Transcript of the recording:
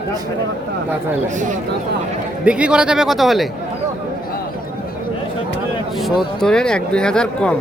দাঁত হয় না। বিক্রি করা যাবে কত হলে? 70-এর 1-2 হাজার কম।